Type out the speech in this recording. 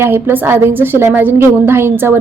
आहे, प्लस अर्धा इंच शिलाई मार्जिन घेऊन 10 इंचावर.